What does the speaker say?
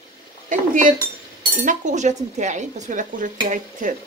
ندير la courgette نتاعي parce que la courgette تاعي.